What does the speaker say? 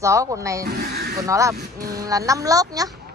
Gió của này của nó là 5 lớp nhá.